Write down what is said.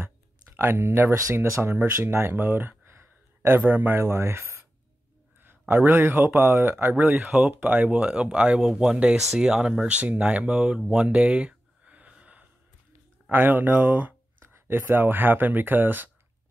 I never seen this on emergency night mode ever in my life. I really hope I will one day see it on emergency night mode one day. I don't know if that will happen because